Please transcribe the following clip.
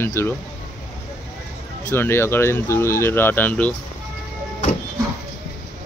దింపుతుర్రు. చూడండి, అక్కడ దింపుతుర్రు, ఇక్కడ రాటండ్రు.